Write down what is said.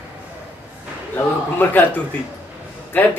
2000 markaad tuurtay qayb.